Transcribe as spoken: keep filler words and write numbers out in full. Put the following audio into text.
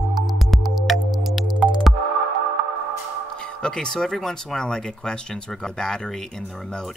Okay, so every once in a while I get questions regarding the battery in the remote.